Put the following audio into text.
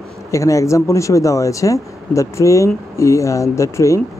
এখানে এক্সাম্পল হিসেবে দেওয়া হয়েছে the train.